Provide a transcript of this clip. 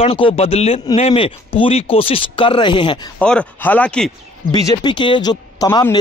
को बदलने में पूरी कोशिश कर रहे हैं। और हालांकि बीजेपी के जो तमाम।